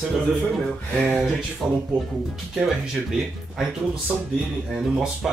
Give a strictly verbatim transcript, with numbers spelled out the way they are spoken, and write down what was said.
Prazer foi meu. É, a gente falou um pouco o que é o R G B, a introdução dele é, no nosso país.